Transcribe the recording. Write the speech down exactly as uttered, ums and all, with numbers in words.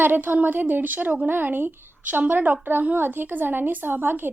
मॅरेथॉनमध्ये दीडशे रुग्ण आणि शंभर डॉक्टरांहून अधिक जणांनी सहभाग घेतला.